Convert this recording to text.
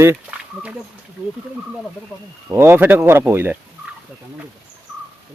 ഓഫറ്റൊക്കെ കുറെ പോയില്ലേ?